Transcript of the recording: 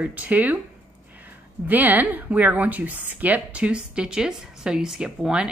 2. Then we are going to skip 2 stitches. So you skip 1